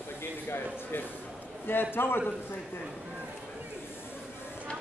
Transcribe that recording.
I gave the guy a tip. Yeah, Tomer does the same thing.